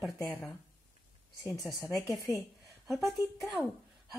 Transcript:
Per terra. Sense saber què fer, el petit Trau.